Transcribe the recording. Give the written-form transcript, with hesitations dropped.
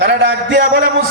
তারা ডাক দিয়া বলে,